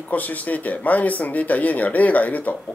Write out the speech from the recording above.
越ししていて、前に住んでいた家には霊がいると。